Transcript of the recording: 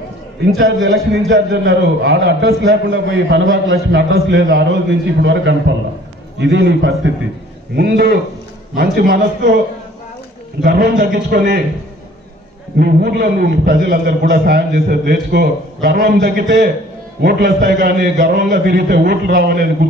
Incharge, election incharge అన్నారు. ఆడ address లేకుండా పోయి పనబాక లక్ష్మి అడ్రస్ లేదు ఆ రోజు నుంచి ఇప్పటి వరకు కనపడాల. ఇది నీ పరిస్థితి. ముందు మంచి మనసుతో గర్వం తగ్గించుకొని నీ ఊర్లో నువ్వు ప్రజలందరూ కూడా సాయం చేసేది నేర్చుకో. గర్వం తగ్గితే ఓట్లు వస్తాయి, కానీ గర్వంగా తిరిగితే ఓట్లు రావనేది.